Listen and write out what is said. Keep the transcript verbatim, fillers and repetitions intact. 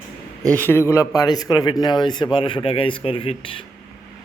এই সিঁড়িগুলো per square feet নেওয়া হয়েছে বারোশো টাকা স্কোয়ার ফিট।